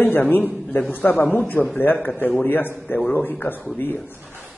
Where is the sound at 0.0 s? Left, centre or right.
Left.